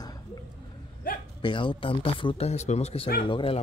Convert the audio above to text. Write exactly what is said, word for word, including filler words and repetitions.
Pegado tanta fruta, esperemos que se le logre la